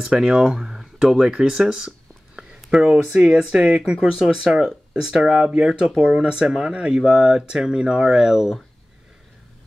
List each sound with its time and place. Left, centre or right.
0.0 s speech: centre